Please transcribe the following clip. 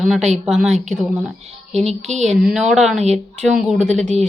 ടൈപ്പാണെന്നാണ് എനിക്ക് തോന്നുന്നത്. എനിക്ക് എന്നോടാണ് ഏറ്റവും കൂടുതൽ ദേഷ്യം.